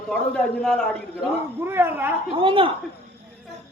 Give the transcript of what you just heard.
தொடர்ந்து 5 நாள் ஆடிக்கிட்டு இருக்கிறோம். குரு யாரா? அவன் தான்.